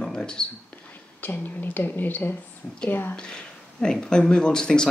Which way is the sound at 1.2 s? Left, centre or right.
Left.